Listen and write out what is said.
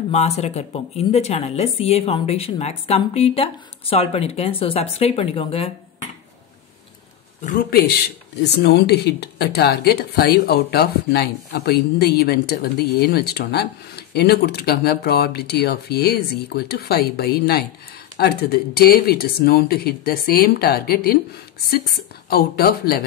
மாசர கற்போம். இந்த சேனலில் CA foundation maths கம்ப்ளீட்டாக சால்வ் பண்ணியிருக்கேன். ஸோ சப்ஸ்கிரைப் பண்ணிக்கோங்க. Rupesh is known to hit a target 5 out of 9. அப்போ இந்த ஈவெண்ட்டை வந்து ஏன்னு வச்சிட்டோம்னா என்ன கொடுத்துருக்காங்க? Probability of A is equal to 5 by 9. அடுத்தது David is known to hit the same target in 6 out of 11.